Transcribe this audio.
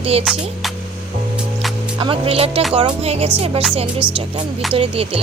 দিয়েছি। আমার গ্রিলারটা গরম হয়ে গেছে। এবার স্যান্ডউইচটাকে আমি ভিতরে দিয়ে দিলাম।